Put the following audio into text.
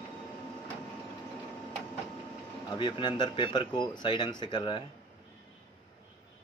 अभी अपने अंदर पेपर को सही ढंग से कर रहा है।